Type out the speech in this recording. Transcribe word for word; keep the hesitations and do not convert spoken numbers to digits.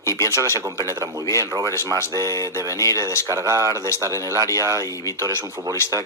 Y pienso que se compenetran muy bien. Robert es más de, de venir, de descargar, de estar en el área, y Víctor es un futbolista.